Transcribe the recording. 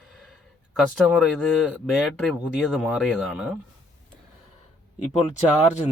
Customer ഇത് battery പുതിയത് മാറിയതാണ്. ഇപ്പോൾ ചാർജ്.